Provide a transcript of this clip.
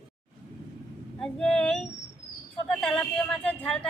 আজকে এই ছোটো তেলাপিয়া মাছের ঝালটা।